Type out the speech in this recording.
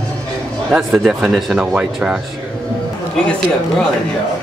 That's the definition of white trash. You can see a girl in here.